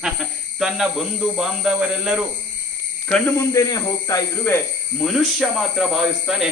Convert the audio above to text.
ತನ್ನ ಬಂಧು ಬಾಂಧವರೆಲ್ಲರೂ ಕಣ್ಣು ಮುಂದೆನೆ ಹೋಗ್ತಾ ಇದ್ರುವೆ ಮನುಷ್ಯ ಮಾತ್ರ ಭಾವಿಸ್ತಾನೆ.